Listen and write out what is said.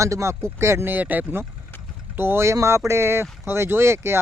બાંધમાં કુકેડ ને એ ટાઈપનો. તો એમાં આપણે હવે જોઈએ કે.